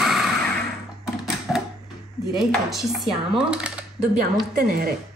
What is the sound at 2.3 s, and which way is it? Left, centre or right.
A woman's voice, centre.